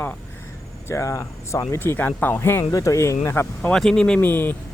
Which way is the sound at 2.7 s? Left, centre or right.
Left.